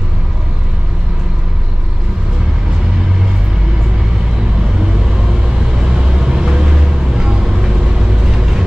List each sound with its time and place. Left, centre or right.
5.9 s vehicle: centre
8.4 s vehicle: centre